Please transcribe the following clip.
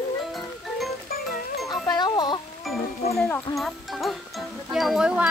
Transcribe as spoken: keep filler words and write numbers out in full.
เอาไปแล้วเหรอ พูดเลยเหรอครับ อย่าโวยวาย